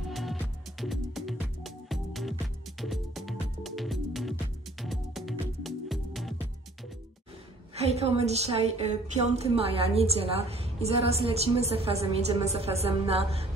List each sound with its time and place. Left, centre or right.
0.1 s music: centre
7.7 s a woman's voice: right